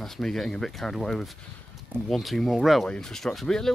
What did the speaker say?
That's me getting a bit carried away with wanting more railway infrastructure. But yeah,